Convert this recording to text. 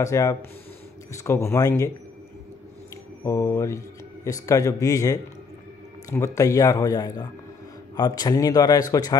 से आप इसको घुमाएंगे और इसका जो बीज है वो तैयार हो जाएगा। आप छलनी द्वारा इसको छान।